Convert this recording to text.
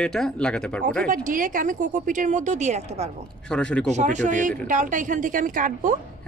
এটা লাগাতে পারবো, অথবা ডিরেক্ট আমি কোকোপিটের মধ্যেও দিয়ে রাখতে পারবো, সরাসরি কোকোপিটেও দিয়ে দিতে ডালটা এখান থেকে আমি কাটবো।